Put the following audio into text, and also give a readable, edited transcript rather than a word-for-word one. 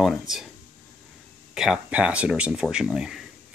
Capacitors, unfortunately.